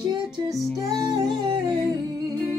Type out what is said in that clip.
You to stay.